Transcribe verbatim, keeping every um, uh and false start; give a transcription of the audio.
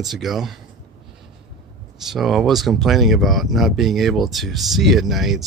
Ago. So I was complaining about not being able to see at night.